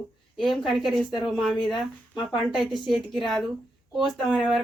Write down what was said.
ఏం కనికరిస్తారో మా మీద. మా పంట అయితే చేతికి రాదు. కోస్తామనే వరకు.